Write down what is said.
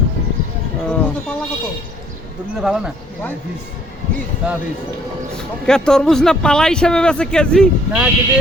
ও। পাল্লা কত? ভালো না। কে তরমুজ না পালা হিসাবে বেচে কেজি? না, কেজি।